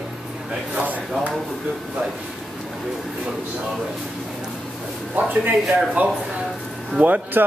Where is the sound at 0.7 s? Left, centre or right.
Right.